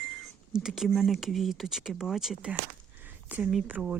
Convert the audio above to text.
Такі в мене квіточки, бачите? Це мій пролісок.